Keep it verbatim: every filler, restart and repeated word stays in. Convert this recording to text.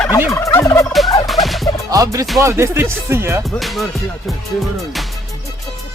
Bineyim mi? Abi birisi bana destek çıksın ya. Var, var şey, şey var öyle.